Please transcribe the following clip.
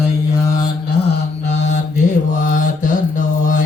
Sakyānaṃ nandivaḍḍhano,